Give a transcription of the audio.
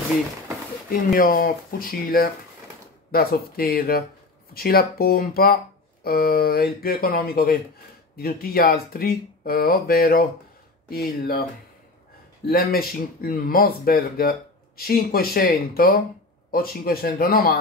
Il mio fucile da soft air, fucile a pompa, è il più economico di tutti gli altri, ovvero il Mossberg 500 o 590.